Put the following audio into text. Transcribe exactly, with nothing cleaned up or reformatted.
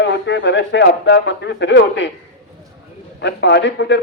होते, बरेचसे आमदार, मंत्री सगळे होते, पण पाणीपूजन.